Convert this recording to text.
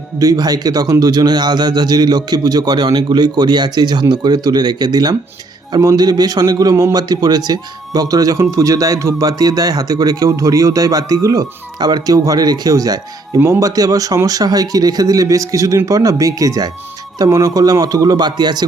দুই ভাইকে তখন দুজনে আলাদা আলাদা যদি লক্ষ্মী পুজো করে, অনেকগুলোই করিয়ে আছে, যত্ন করে তুলে রেখে দিলাম। আর মন্দিরে বেশ অনেকগুলো মোমবাতি পড়েছে। ভক্তরা যখন পুজো দেয় ধূপবাতি দেয়, হাতে করে কেউ ধরিয়েও দেয় বাতিগুলো, আবার কেউ ঘরে রেখেও যায়। এই মোমবাতি আবার সমস্যা হয় কি, রেখে দিলে বেশ কিছুদিন পর না বেঁকে যায়। তা মনে করলাম অতগুলো বাতি আছে।